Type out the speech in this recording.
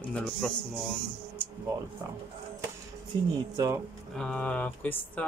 Nella prossima volta. Finito. Questa.